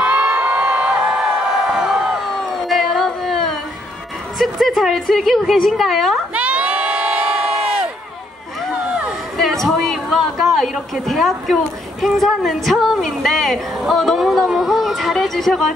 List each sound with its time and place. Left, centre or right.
0.0 s crowd: centre
4.4 s a woman's voice: centre
6.3 s crowd: centre
8.8 s a sound: centre
9.4 s a woman's voice: centre